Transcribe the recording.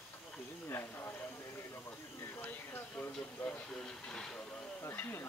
C'est génial. Ah si, on